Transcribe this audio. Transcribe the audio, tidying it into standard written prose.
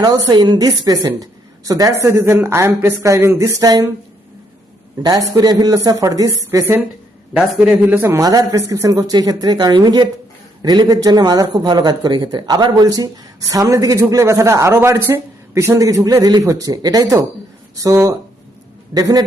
Also in this patient. So that's the reason I am prescribing this time Dioscorea villosa for this patient. Dioscorea villosa mother prescription করছে এই ক্ষেত্রে, কারণ immediate রিলিফের জন্য mother খুব ভালো কাজ করে এই ক্ষেত্রে। আবার বলছি, সামনের দিকে ঝুঁকলে ব্যথাটা আরো বাড়ছে, পিছন দিকে ঝুঁকলে রিলিফ হচ্ছে, এটাই তো। So definitely.